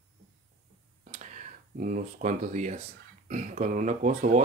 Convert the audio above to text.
Unos cuantos días. Con una cosa u